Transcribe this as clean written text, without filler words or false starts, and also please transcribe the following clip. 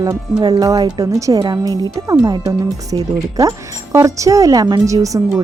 വെള്ളമായിട്ടൊന്ന് ചേരാൻ വേണ്ടിയിട്ട് നന്നായിട്ടൊന്ന് മിക്സ് ചെയ്ത് കൊടുക്കുക. കുറച്ച് ലെമൺ ജ്യൂസും കൂടെ.